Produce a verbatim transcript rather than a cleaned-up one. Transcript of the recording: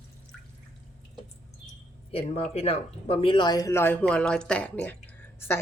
เห็นบ่พี่น้องบ่มีรอยรอยหัวรอยแตกเนี่ย ใส่